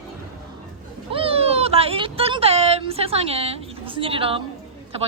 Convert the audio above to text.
오, 나 1등 됨. 세상에. 이게 무슨 일이람. 대박.